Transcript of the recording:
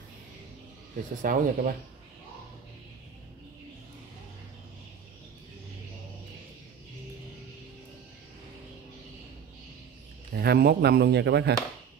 Cây số 6 nha các bác. 21 năm luôn nha các bác ha.